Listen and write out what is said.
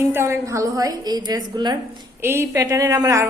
অনেক ভালো হয় এই ড্রেসগুলার। এই প্যাটার্নের আমার আরো।